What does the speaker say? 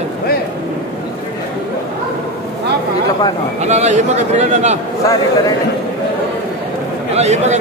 ఇట్లా పాను. అన్న, ఈ పక్క తిరగండి అన్న. సార్, ఇట్లా రండి. అన్న, ఈ పక్క.